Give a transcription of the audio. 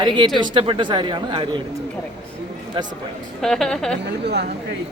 ആര്യക്ക് ഏറ്റവും ഇഷ്ടപ്പെട്ട സാരിയാണ് ആര്യ എടുത്തത്. That's the point. നിങ്ങൾ വിവാഹം.